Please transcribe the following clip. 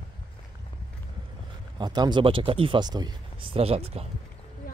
A tam zobacz, jaka ifa stoi, strażacka.